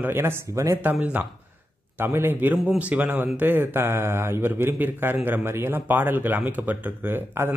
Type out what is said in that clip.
ஏன்னா சிவனே தமிழ் தான். தமிழை விரும்பும் சிவனை வந்து இவர் விரும்பியிருக்காருங்கிற மாதிரியெல்லாம் பாடல்கள் அமைக்கப்பட்டிருக்கு. அதை.